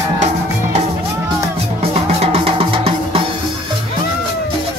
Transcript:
(no speech)